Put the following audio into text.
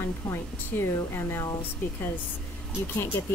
1.2 mLs because you can't get the